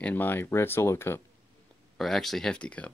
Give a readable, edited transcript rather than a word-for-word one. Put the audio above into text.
In my red Solo cup, or actually Hefty cup.